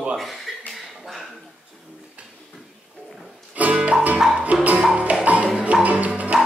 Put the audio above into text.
One.